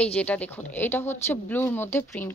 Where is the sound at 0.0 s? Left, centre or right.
Centre.